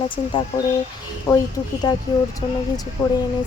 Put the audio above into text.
চিন্তা করে ওই টুকিটাকি ওর জন্য কিছু করে এনেছি।